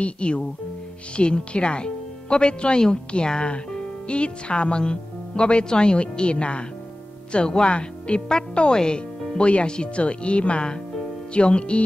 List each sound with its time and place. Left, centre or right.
0.0 s speech: left